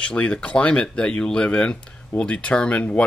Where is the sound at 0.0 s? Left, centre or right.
Left.